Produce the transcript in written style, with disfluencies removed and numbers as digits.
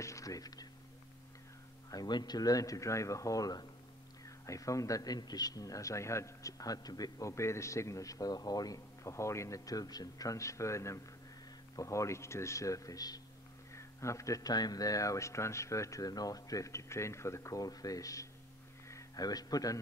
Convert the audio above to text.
Drift. I went to learn to drive a hauler. I found that interesting as I had to obey the signals for hauling the tubs and transferring them for haulage to the surface. After a time there, I was transferred to the North Drift to train for the coal face. I was put on